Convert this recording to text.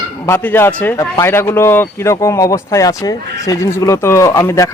ভাতিজা আছে, পায়রাগুলো কীরকম অবস্থায় আছে সেই জিনিসগুলো তো আমি দেখা।